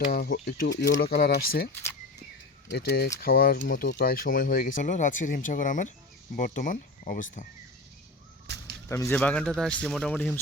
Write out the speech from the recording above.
একটু yellow colour আসছে, এতে খাওয়ার মতো প্রায় সময় হয়ে গেছে। হলো রাজশাহীর হিমসাগর আমের বর্তমান অবস্থা। তো আমি যে বাগানটাতে আসছি মোটামুটি।